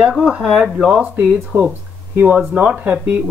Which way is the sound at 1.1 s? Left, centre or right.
Right.